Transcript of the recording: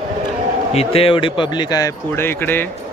इथे एवढी पब्लिक आहे, पुढे इकडे.